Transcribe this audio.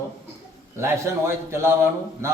Licence હોય તો ચલાવવાનું, ના.